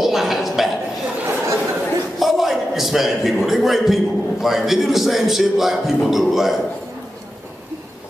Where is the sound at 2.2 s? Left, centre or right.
Centre.